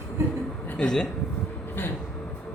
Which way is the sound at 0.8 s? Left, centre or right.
Centre.